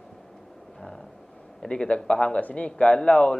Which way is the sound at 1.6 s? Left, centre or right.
Left.